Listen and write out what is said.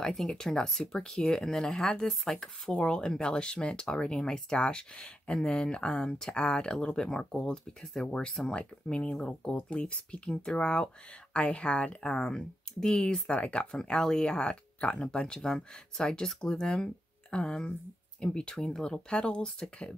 I think it turned out super cute. And then I had this like floral embellishment already in my stash. And then to add a little bit more gold, because there were some like mini little gold leaves peeking throughout, I had these that I got from Allie. I had gotten a bunch of them. So I just glued them in between the little petals to